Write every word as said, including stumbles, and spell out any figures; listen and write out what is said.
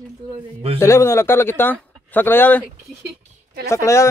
Pues teléfono de la Carla aquí está. Saca la llave. Saca la llave.